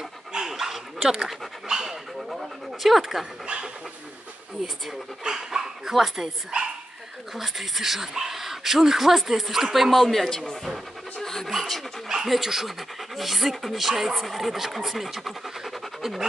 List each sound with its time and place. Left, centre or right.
0.3 s dog: centre
0.6 s dog: centre
3.4 s dog: right
5.2 s dog: centre
5.9 s speech: centre
7.3 s speech: centre
11.1 s pant: centre
11.4 s speech: centre